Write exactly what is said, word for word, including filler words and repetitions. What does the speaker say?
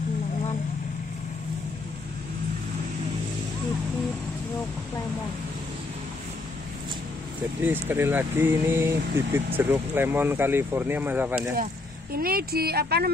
Teman-teman, bibit jeruk lemon. Jadi sekali lagi ini bibit jeruk lemon California, Mas Afan ya. Ya. Ini di apa namanya?